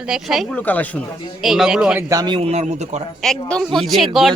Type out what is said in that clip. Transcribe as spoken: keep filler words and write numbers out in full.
দেখাই। সবগুলো কালার সুন্দর। ওড়নাগুলো অনেক দামি ওড়নার মধ্যে করা। একদম হচ্ছে।